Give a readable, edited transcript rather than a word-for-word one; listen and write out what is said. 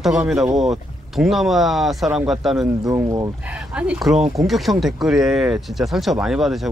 다고 합니다. 뭐 동남아 사람 같다는 등 뭐 아니. 그런 공격형 댓글에 진짜 상처 많이 받으셔.